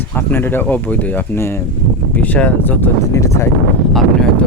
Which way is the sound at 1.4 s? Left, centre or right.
Left.